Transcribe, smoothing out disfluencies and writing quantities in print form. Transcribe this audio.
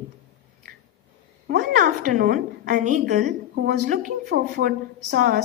One afternoon, an eagle who was looking for food saw a